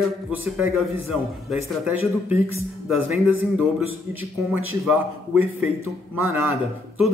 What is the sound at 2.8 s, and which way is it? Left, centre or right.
Speech, centre.